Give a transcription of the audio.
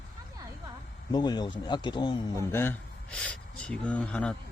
먹으려고 좀 아껴둔 건데 지금 하나.